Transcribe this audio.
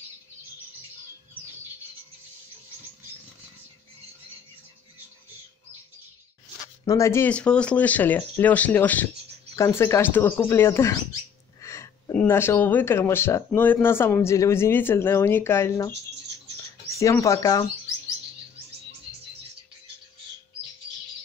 Но, надеюсь, вы услышали «Лёш, Лёш» в конце каждого куплета нашего выкормыша. Но это на самом деле удивительно и уникально. Всем пока!